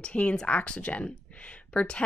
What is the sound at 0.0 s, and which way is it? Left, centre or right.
Speech, centre.